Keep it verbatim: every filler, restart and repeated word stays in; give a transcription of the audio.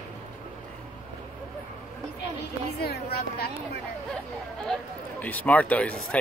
He's gonna rub that corner. He's smart though. He's just taking.